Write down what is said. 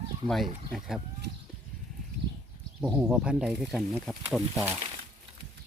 ไว้นะครับ บ่ฮู้ว่าพันธุ์ใดคือกันนะครับต้นต่อ